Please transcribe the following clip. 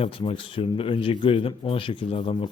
yaptırmak istiyorum. Önce görelim, ona şekilde adamla.